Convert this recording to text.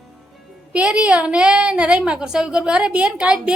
પહેરી અને એને રમ્યા કરશે આવી ગરબી. અરે બેન, કાંઈ.